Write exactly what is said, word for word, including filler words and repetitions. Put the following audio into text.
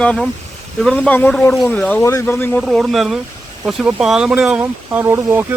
കാരണം ഇവിടെ നിന്ന് അങ്ങോട്ട് റോഡ് പോകുന്നില്ല. അതുപോലെ ഇവിടെ നിന്ന് ഇങ്ങോട്ട് റോഡുണ്ടായിരുന്നു. പക്ഷെ ഇപ്പോൾ പാലമണി കാരണം ആ റോഡ് ബ്ലോക്ക്.